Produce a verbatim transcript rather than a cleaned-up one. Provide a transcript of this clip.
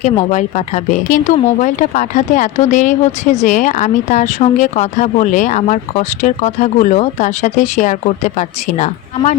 Mobile পাঠাবে, কিন্তু মোবাইলটা পাঠাতে এত দেরি হচ্ছে যে আমি তার সঙ্গে কথা বলে আমার কষ্টের কথাগুলো তার সাথে শেয়ার করতে পারছি না। আমার।